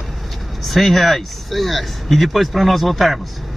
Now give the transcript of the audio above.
R$ 100. R$ 100. E depois para nós voltarmos?